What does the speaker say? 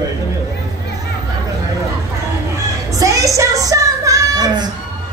谁想上台？